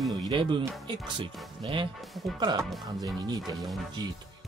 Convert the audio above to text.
M11X いきますね。ここからもう完全に 2.4G という。